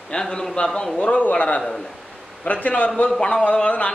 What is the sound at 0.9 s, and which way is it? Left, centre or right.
A man's voice, left.